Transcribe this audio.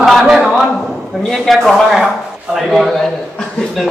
บ้านแน่นอนอย่างนี้ให้แก้ตัวว่าไงครับ อะไรพี่ อะไรเนี่ยนิดนึง